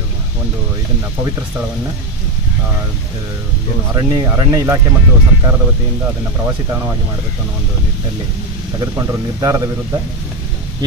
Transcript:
ಒಂದು ಇದನ್ನು ಪವಿತ್ರ ಸ್ಥಳವನ್ನು ಏನು ಅರಣ್ಯ ಇಲಾಖೆ ಮತ್ತು ಸರ್ಕಾರದ ವತಿಯಿಂದ ಅದನ್ನು ಪ್ರವಾಸಿ ತಾಣವಾಗಿ ಮಾಡಬೇಕು ಅನ್ನೋ ಒಂದು ನಿಟ್ಟಿನಲ್ಲಿ ತೆಗೆದುಕೊಂಡಿರೋ ನಿರ್ಧಾರದ ವಿರುದ್ಧ.